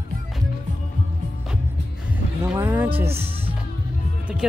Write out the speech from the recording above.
No manches. Te quiero.